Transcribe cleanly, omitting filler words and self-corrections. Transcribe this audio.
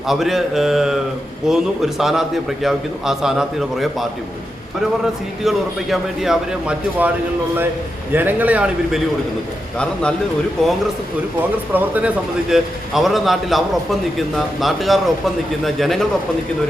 അവർ പോകുന്നു, ഒരു സ്ഥാനാർത്ഥിയെ പ്രഖ്യാപിക്കുന്നു, ആ സ്ഥാനാർത്ഥിയുടെ പുറകെ പാർട്ടി പോകുന്നു. അവരവരുടെ സീറ്റുകൾ ഉറപ്പിക്കാൻ വേണ്ടി അവർ മറ്റു വാർഡുകളിലുള്ള ജനങ്ങളെയാണ് ഇവർ ബലി കൊടുക്കുന്നത്. കാരണം നല്ല ഒരു കോൺഗ്രസ് പ്രവർത്തനത്തെ സംബന്ധിച്ച് അവരുടെ നാട്ടിൽ അവരുടെ ഒപ്പം നിൽക്കുന്ന, നാട്ടുകാരുടെ ഒപ്പം നിൽക്കുന്ന, ജനങ്ങളുടെ ഒപ്പം നിൽക്കുന്ന ഒരു